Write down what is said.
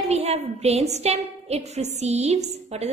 We have brainstem. It receives, what is